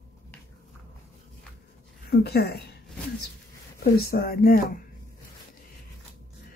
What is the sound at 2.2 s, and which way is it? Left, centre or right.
Speech, left.